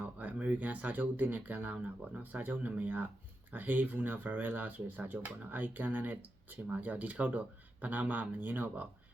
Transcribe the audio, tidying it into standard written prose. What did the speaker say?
အမေရိကန်စာချုပ်အသစ်နဲ့ကမ်းလှမ်းတာပေါ့နော်။စာချုပ်နာမည်က Hay Vuna Varela ဆိုတဲ့စာချုပ်ပေါ့နော်။အဲဒီကမ်းလှမ်းတဲ့ချိန်မှာကျဒီတစ်ခေါက်တော့ပနားမားမငြင်းတော့ပါဘူး။